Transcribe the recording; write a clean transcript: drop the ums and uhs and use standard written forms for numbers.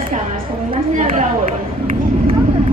Cames, com us va ensenyar el Raül.